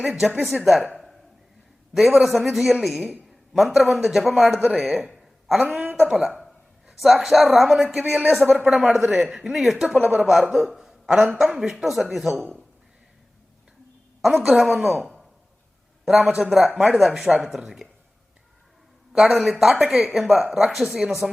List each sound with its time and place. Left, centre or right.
0.6 s a man's voice: centre
1.9 s a man's voice: centre
5.5 s speech: centre
10.0 s speech: right
10.4 s a man's voice: centre
14.2 s a man's voice: centre
19.1 s a man's voice: centre